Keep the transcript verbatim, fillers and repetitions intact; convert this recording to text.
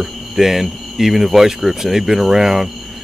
than even the vice grips, and they've been around.